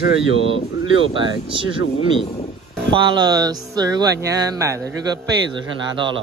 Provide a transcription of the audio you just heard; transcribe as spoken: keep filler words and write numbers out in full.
是有六百七十五米。花了四十块钱买的这个被子是拿到了。